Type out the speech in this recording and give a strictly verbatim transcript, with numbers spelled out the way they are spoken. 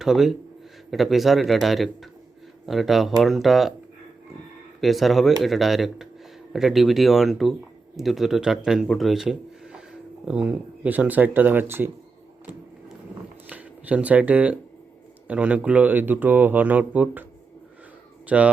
হবে, এটা প্রেসার, এটা ডাইরেক্ট। আর এটা হর্নটা প্রেসার হবে, এটা ডাইরেক্ট। এটা DVD one two, দুটো দুটো চারটা ইনপুট রয়েছে। এবং পেছন সাইডটা দেখাচ্ছি। পেছন সাইডে আর অনেকগুলো, এই দুটো হর্ন আউটপুট, চার।